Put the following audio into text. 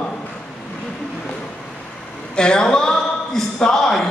Ela está